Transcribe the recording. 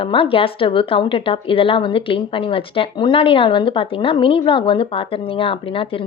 Gas stove, counter top இதெல்லாம் வந்து clean பண்ணி வச்சுட்டேன். முன்னாடி நாள் வந்து பார்த்திங்கன்னா மினி vlog வந்து பார்த்துருந்தீங்க அப்படின்னா.